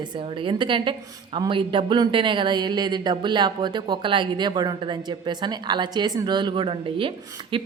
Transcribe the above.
చేసేవాడు. ఎందుకంటే అమ్మ ఈ డబ్బులు ఉంటేనే కదా వెళ్ళేది, డబ్బులు లేకపోతే కుక్కలాగా ఇదే పడి ఉంటుంది అని చెప్పేసి అని అలా చేసిన రోజులు కూడా ఉండేవి.